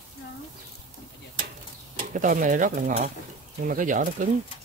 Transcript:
Cái tôm này rất là ngọt nhưng mà cái vỏ nó cứng.